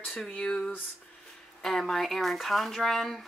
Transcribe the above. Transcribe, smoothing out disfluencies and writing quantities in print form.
To use and my Erin Condren.